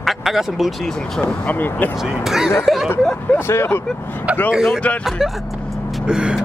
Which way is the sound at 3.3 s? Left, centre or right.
Left.